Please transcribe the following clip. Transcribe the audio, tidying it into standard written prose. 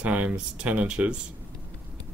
Times 10 inches.